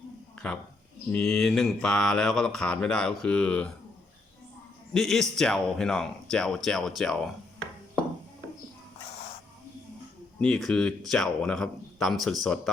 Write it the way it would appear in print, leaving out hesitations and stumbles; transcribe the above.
ครับ มีนึ่งปลาแล้วก็ต้องขาดไม่ได้ก็คือ This is แจ่วพี่น้องแจ่วแจ่วแจ่ว นี่คือแจ่วนะครับตำสดๆ